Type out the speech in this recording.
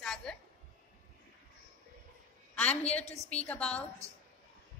Sagar. I am here to speak about